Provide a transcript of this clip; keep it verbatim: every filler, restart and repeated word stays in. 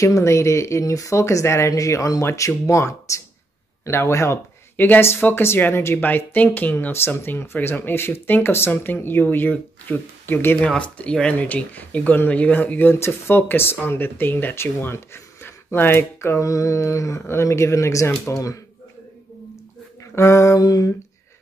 Accumulate it and you focus that energy on what you want, and that will help. You guys focus your energy by thinking of something. For example, if you think of something, you you you you're giving off your energy. You're going to you're, you're going to focus on the thing that you want. Like, um, let me give an example. Um.